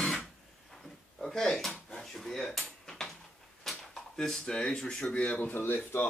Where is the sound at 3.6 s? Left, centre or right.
Centre.